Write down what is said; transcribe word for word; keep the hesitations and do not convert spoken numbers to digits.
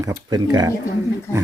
ครับเพิ่นก็